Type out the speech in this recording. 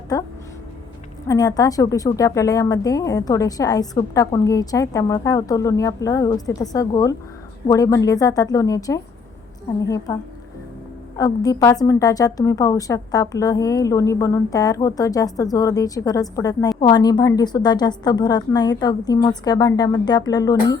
आणि आता शेवटी शेवटी आपल्याला यामध्ये थोडेसे आईस क्यूब टाकून घ्यायचे आहेत. त्यामुळे काय होतं, लोणी आपलं व्यवस्थित असं गोल गोळे बनले जातात लोणीचे. आणि हे पहा, अगदी 5 मिनिटाच्या आत तुम्ही पाहू शकता आपलं हे लोणी बनवून तयार होतं. जास्त जोर द्यायची गरज पडत नाही आणि भांडीसुद्धा जास्त भरत नाहीत. अगदी मोजक्या भांड्यामध्ये आपलं लोणी.